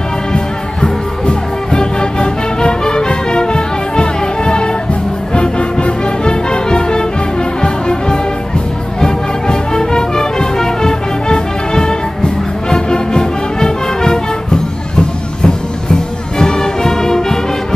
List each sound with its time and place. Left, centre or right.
0.8 s music: left
7.6 s brass instrument: left
9.0 s music: centre